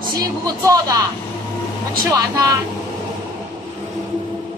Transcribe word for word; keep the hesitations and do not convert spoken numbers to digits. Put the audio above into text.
辛辛苦苦做的，要吃完它。